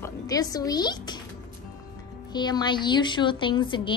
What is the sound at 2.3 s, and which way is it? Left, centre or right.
A woman's voice, centre.